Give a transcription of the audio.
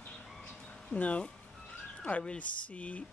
Now I will see.